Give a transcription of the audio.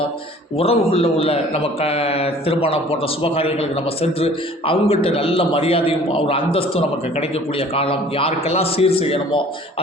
உறவுகளில் உள்ள நம்ம திருமணம் போன்ற சுபகாரியங்களுக்கு நம்ம சென்று அவங்கள்ட்ட நல்ல மரியாதையும் ஒரு அந்தஸ்தும் நமக்கு கிடைக்கக்கூடிய காலம். யாருக்கெல்லாம் சீர் செய்யணுமோ.